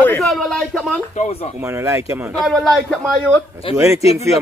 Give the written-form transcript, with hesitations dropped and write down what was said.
The girl will like you, man. 1,000. Woman will like you, man. The girl will like you, my youth. Do anything for you,